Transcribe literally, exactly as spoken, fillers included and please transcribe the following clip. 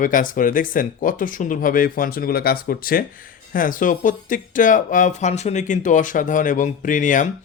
কাজ করে। দেখছেন কত সুন্দরভাবে এই ফাংশনগুলো কাজ করছে। হ্যাঁ, সো প্রত্যেকটা ফাংশনই কিন্তু অসাধারণ এবং প্রিমিয়াম।